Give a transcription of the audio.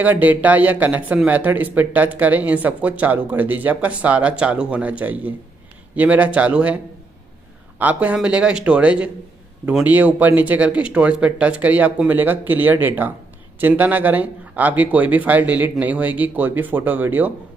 Data या connection method, इस पर टच करें, इन सबको चालू कर दीजिए, आपका सारा चालू होना चाहिए। ये मेरा चालू है। आपको यहाँ मिलेगा स्टोरेज, ढूंढिए ऊपर नीचे करके स्टोरेज पर टच करिए, आपको मिलेगा क्लियर डेटा। चिंता ना करें, आपकी कोई भी फाइल डिलीट नहीं होएगी, कोई भी फ़ोटो वीडियो।